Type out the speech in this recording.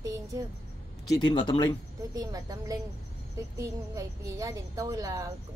Tin chứ. Chị tin vào tâm linh? Tôi tin vào tâm linh. Tôi tin vì gia đình tôi là.